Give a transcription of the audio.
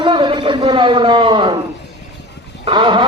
వెనుకంజలో ఉన్నాయి. ఆహా.